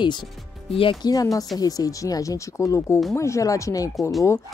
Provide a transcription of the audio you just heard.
Isso. E aqui na nossa receitinha a gente colocou uma gelatina incolor.